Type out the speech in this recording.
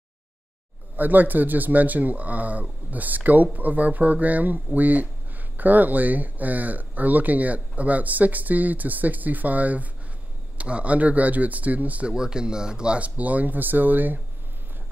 I'd like to just mention the scope of our program. We currently are looking at about 60 to 65 undergraduate students that work in the glass blowing facility.